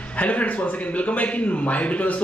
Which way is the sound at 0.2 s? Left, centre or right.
Left.